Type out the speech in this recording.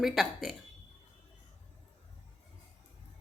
मी टाकते.